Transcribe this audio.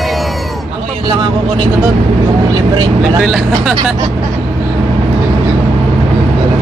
Ako yun lang ang kukunin ko doon. Yung libre. Libre lang.